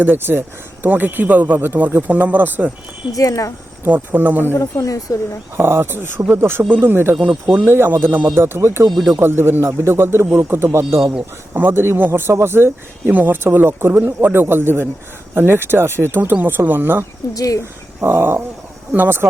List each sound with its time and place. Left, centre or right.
0.0 s speech: right
1.6 s speech: right
3.1 s speech: left
3.8 s speech: right
4.5 s speech: left
5.6 s speech: right
11.5 s speech: right
17.3 s speech: left
18.0 s speech: right